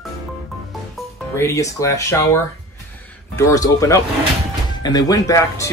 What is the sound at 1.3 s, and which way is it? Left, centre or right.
Speech, centre.